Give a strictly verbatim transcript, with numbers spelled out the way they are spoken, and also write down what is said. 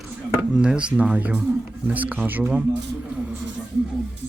Не знаю, не скажу вам.